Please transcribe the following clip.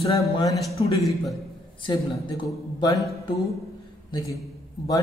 दूसरा है -2 डिग्री पर से मिला। देखो 1 2, देखिए।